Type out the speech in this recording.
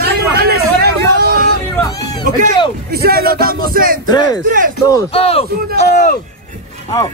Dale, serio. Ok, y se lo damos en 3, 2, 1.